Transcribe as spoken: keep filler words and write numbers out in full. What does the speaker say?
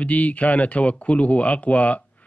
كان توكله أقوى.